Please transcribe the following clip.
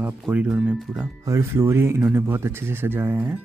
आप कॉरिडोर में पूरा हर फ्लोर ही इन्होंने बहुत अच्छे से सजाया है।